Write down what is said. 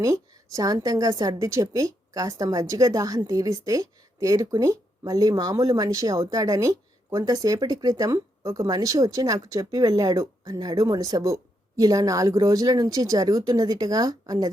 శాంతంగా సర్ది చెప్పి కాస్త మజ్జిగ దాహం తీరిస్తే తేరుకుని మళ్ళీ మామూలు మనిషి అవుతాడని కొంతసేపటి క్రితం ఒక మనిషి వచ్చి నాకు చెప్పి వెళ్ళాడు అన్నాడు మునసబు. ఇలా 4 రోజుల నుంచి జరుగుతున్నదిటగా అన్నది.